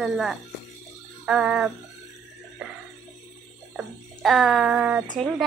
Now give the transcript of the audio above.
A thing.